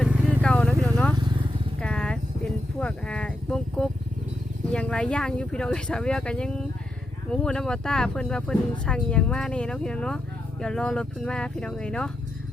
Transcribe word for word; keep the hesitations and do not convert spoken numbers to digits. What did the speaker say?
พิ่นคือเก่าเนาะพี่น้องเนาะ กาเป็นพวกอ่าวงกบอหย่างหลายอย่างอยู่พี่น้องเอ้ยสาวเวียกันยัง บ่ฮู้นำบ่ต้าเพิ่นว่าเพิ่นสั่งอิหยังมาแน่เนาะพี่น้องเนาะเดี๋ยวรอรถเพิ่นมาพี่น้องเอ้ยเนาะ